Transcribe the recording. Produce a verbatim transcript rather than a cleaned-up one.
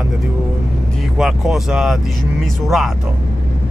Di, di qualcosa di smisurato.